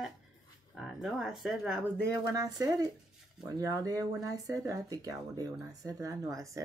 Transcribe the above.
I know I said it. I was there when I said it. When y'all there when I said it? I think y'all were there when I said it. I know I said